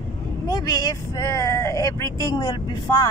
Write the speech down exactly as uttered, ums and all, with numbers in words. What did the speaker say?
Maybe if uh, everything will be fine.